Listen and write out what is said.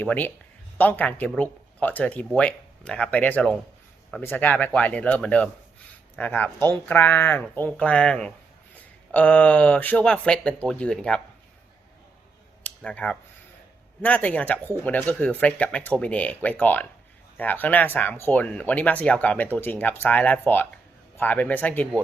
วันนี้ต้องการเกมรุกเพราะเจอทีมบ๊วยนะครับเตเดสจะลงมามิซาก้าแม็กควายเรนเริ่มเหมือนเดิม นะครับตรงกลาง เชื่อว่าเฟร็ดเป็นตัวยืนครับ นะครับ น่าจะยังจับคู่เหมือนเดิมก็คือเฟร็ดกับแม็กโทมิเน่ไว้ก่อน นะครับข้างหน้า 3 คนวันนี้มาซิยาวเก่าเป็นตัวจริงครับ ซ้ายแรดฟอร์ด ขวาเป็นเมสันกรีนวูด